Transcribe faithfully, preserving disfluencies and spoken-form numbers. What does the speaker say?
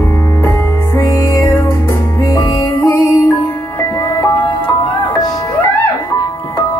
For you to be.